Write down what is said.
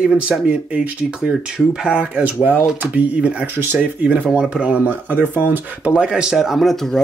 Even sent me an HDclear 2-pack as well to be even extra safe, even if I want to put it on my other phones. But like I said, I'm going to throw